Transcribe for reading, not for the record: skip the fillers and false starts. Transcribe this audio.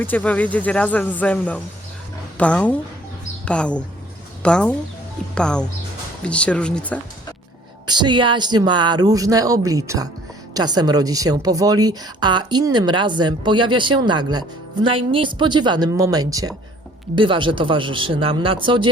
Spróbujcie powiedzieć razem ze mną. Pão, pau, pão i pau. Widzicie różnicę? Przyjaźń ma różne oblicza. Czasem rodzi się powoli, a innym razem pojawia się nagle, w najmniej spodziewanym momencie. Bywa, że towarzyszy nam na co dzień.